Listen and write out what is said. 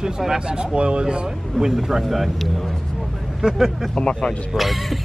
Massive spoilers, win the track day. Oh, my phone just broke.